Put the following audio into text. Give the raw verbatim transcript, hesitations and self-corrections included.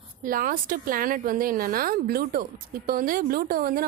Last planet வந்து என்னன்னா Pluto. இப்போ வந்து ப்ளூட்டோ வந்து.